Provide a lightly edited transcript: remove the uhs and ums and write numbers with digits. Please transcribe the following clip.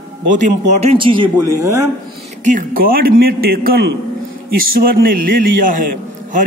बहुत इंपॉर्टेंट चीज ये बोले हैं कि गॉड में टेकन, ईश्वर ने ले लिया है। हर।